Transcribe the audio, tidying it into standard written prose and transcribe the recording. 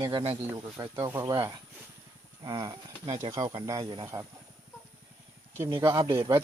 นี่ก็น่าจะอยู่กับไก่โต้เพราะว่า น่าจะเข้ากันได้อยู่นะครับ คลิปนี้ก็อัปเดตไว้